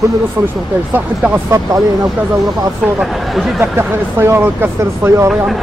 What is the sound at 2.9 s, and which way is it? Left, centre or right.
Speech, centre.